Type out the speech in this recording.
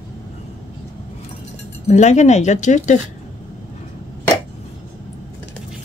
Mình lấy cái này ra trước đi.